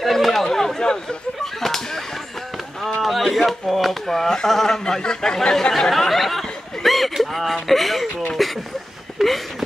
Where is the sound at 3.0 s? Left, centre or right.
Centre.